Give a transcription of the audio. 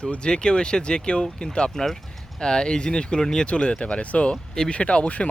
যে কেউ এসে যে কেউ কিন্তু আপনার এই জিনিসগুলো নিয়ে চলে যেতে পারে। সো এই বিষয়টা অবশ্যই।